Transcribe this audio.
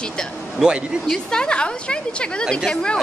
Cheater. No, I didn't. You started. I was trying to check whether the camera.